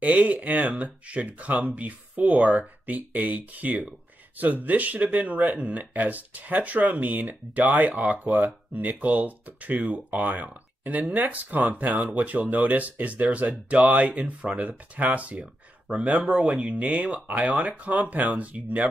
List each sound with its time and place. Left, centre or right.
0.0 s speech: right; by 16.5 s centre
16.5 s speech: right